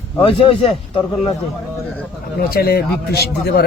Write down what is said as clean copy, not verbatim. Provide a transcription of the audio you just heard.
হয়েছে হয়েছে, তর্ক না। আপনারা চাইলে বিগ ফিশ দিতে পারেন।